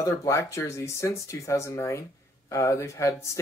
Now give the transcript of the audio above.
Other black jerseys since 2009. They've had